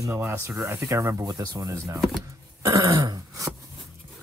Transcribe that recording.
In the last order, I think I remember what this one is now.